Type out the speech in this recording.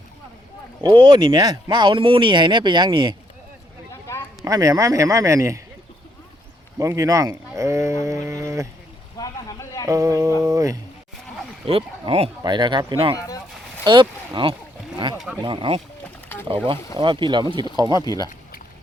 โอ้นี่แหม่มาเอาหมูนี่ให้แน่ไปยังนี่ มาแม่มาแม่มาแม่นี่ เบิ่งพี่น้องเอ้ย เอ้ย อึบเอาไปแล้วครับพี่น้อง อึบเอามาพี่น้องเอา เอาบ่แต่ว่าพี่เรามันสิเข้ามาพี่ละ